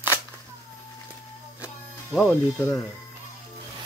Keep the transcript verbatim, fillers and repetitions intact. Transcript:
Wow, andito na.